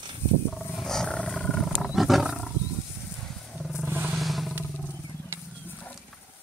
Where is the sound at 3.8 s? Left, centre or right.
Right.